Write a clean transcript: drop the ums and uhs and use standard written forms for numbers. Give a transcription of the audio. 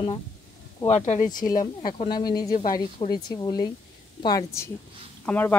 না, কোয়ার্টারে ছিলাম, এখন আমি নিজে বাড়ি করেছি বলেই পারছি। আমার।